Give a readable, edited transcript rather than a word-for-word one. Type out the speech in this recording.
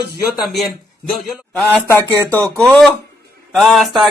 Yo también. Yo hasta que tocó. Hasta.